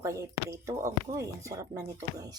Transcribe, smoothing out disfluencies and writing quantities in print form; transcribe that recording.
Kaya iprito. Agoy, ang sarap na nito, guys.